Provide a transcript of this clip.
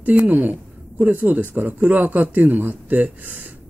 っていうのも、これそうですから、黒赤っていうのもあって、